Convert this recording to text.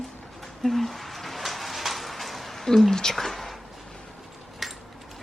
Давай. Умничка.